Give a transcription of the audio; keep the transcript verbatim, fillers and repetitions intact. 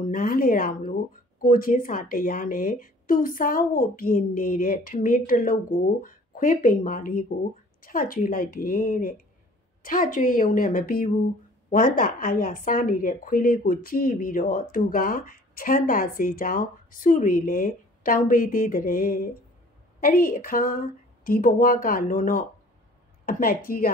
နားလည်တာမလို့ ကိုယ်ချင်းစာတရားနဲ့ သူစားဖို့ပြင်နေတဲ့ထမင်းတစ်လုတ်ကို ခွေးပိန်မလေးကိုချကျွေးလိုက်တယ်တဲ့။ချကျွေးရုံနဲ့မပြီးဘူး၊ဝမ်းသာအားရစားနေတဲ့ခွေးလေးကိုကြည့်ပြီးတော့ သူကချမ်းသာစေကြောင်းဆုတွေလည်းတောင်းပေးသေးတဲ့။အဲ့ဒီအခါ ဒီဘဝကလွန်တော့ အမတ်ကြီးက